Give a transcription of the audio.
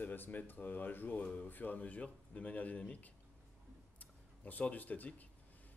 Ça va se mettre à jour au fur et à mesure, de manière dynamique. On sort du statique.